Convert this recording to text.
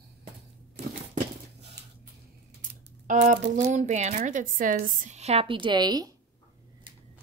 A balloon banner that says Happy Day.